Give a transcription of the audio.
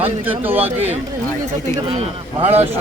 ಶಾಂತಿಯುತವಾಗಿ ಬಹಳ.